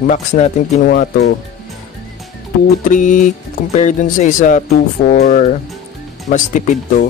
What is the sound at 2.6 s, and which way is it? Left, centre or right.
Speech, left.